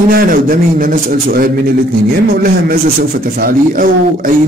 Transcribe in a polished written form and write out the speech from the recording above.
هنا أنا قدامي إن أنا أسأل سؤال من الاثنين، يا إما أقول لها ماذا سوف تفعلي أو أين.